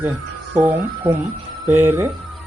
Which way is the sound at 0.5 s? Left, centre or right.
Centre.